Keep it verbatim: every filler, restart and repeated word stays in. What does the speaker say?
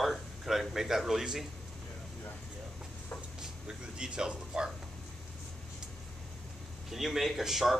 Could I make that real easy? Yeah. Yeah. Look at the details of the part. Can you make a sharp